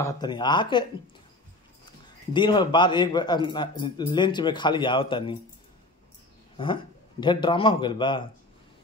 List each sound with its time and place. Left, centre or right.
0.0 s a man's voice: centre
2.0 s a man's voice: centre
6.5 s a man's voice: centre